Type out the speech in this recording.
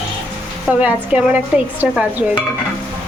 তবে আজকে আমার একটা এক্সট্রা কাজ রয়েছে।